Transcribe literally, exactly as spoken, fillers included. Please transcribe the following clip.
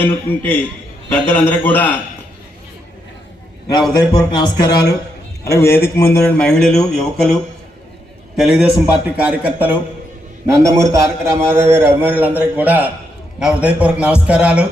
అయినటువంటి పెద్దలందరికీ కూడా నా హృదయపూర్వక నమస్కారాలు. అలాగే వేదిక ముందు మహిళలు, యువకులు, తెలుగుదేశం పార్టీ కార్యకర్తలు, నందమూరి తారక రామారావు గారి అభిమానులందరికీ కూడా నా హృదయపూర్వక నమస్కారాలు.